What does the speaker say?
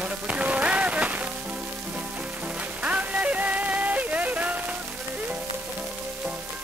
Gonna put your hair back on.